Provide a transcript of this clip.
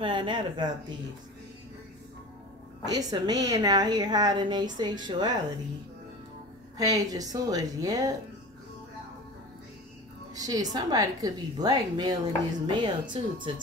Find out about this. It's a man out here hiding their sexuality. Page of Swords, yep. Shit, somebody could be blackmailing this male too to